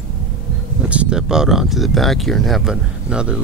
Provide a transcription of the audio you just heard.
Let's step out onto the back here and have another